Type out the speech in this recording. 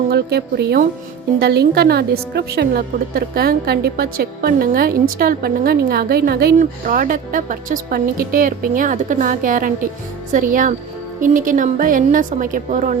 உங்களுக்கே புரியும். இந்த லிங்க்கை நான் டிஸ்கிரிப்ஷனில் கொடுத்துருக்கேன், கண்டிப்பாக செக் பண்ணுங்கள், இன்ஸ்டால் பண்ணுங்கள். நீங்கள் அகைன் அகைன் ப்ராடக்டை பர்ச்சேஸ் பண்ணிக்கிட்டே இருப்பீங்க, அதுக்கு நான் கேரண்டி. சரியா? இன்றைக்கி நம்ம என்ன சமைக்க போகிறோம்?